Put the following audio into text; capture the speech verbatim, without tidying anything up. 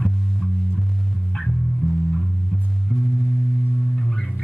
(no speech)